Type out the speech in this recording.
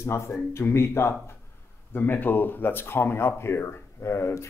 Nothing to meet up the metal that's coming up here.